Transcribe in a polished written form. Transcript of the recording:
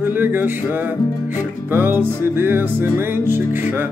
Легаша, шептал себе Семенчик-ша.